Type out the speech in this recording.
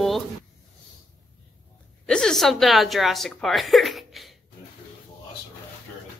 This is something out of Jurassic Park. Velociraptor.